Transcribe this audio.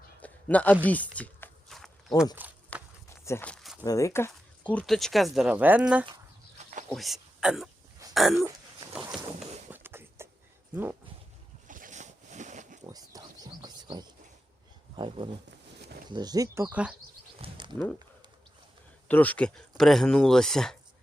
На обісті. Он. Це велика курточка, здоровенна. Ось, ану, ану. Попробую відкрити. Ну, ось так якось хай. Хай воно лежить поки. Ну, трошки пригнулося.